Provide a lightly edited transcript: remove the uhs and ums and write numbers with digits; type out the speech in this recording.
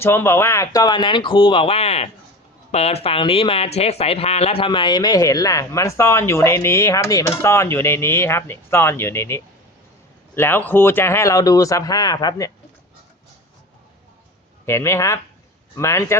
ชมบอกว่าก็วันนั้นครูบอกว่า เปิดฝั่งนี้มาเช็คสายพานแล้วทำไมไม่เห็นล่ะ มันซ่อนอยู่ในนี้ครับนี่มันซ่อนอยู่ในนี้ครับนี่ซ่อนอยู่ในนี้ แล้วครูจะให้เราดูสภาพครับเนี่ย เห็นไหมครับ มันจะ